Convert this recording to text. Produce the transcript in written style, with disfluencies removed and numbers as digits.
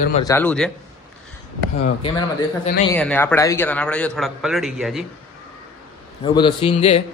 ઝરમર ચાલુ છે, કેમેરામાં દેખાશે નહીં. અને આપણે આવી ગયા હતા અને આપણે જો થોડાક પલળી ગયા જી, એવો બધો સીન છે.